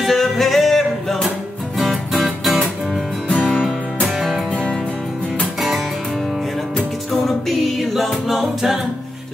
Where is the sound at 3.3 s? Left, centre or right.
Left.